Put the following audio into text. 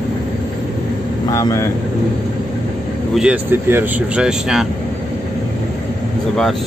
Mamy 21 września. Zobaczcie.